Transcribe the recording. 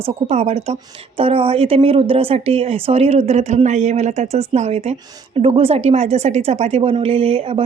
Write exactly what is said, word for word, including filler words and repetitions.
असं खूप आवडतं. तर इथे मी रुद्रासाठी, सॉरी रुद्र तर नाही आहे, मला त्याचंच नाव येते, डुगूसाठी माझ्यासाठी चपाती बनवलेली.